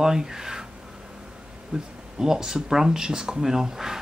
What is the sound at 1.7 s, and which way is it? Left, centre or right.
Speech, centre.